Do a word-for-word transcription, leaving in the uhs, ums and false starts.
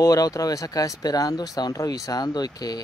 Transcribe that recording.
Hora otra vez acá esperando, estaban revisando y que